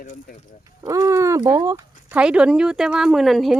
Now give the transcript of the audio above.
โดนเติบเลย เออบ่ไถดนอยู่แต่ว่ามื้อนั้นเห็น